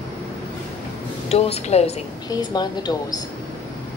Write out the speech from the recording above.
Doors closing. Please mind the doors.